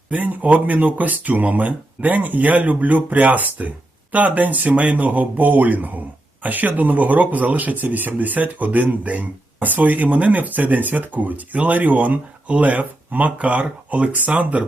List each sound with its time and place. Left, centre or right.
0.1 s speech: right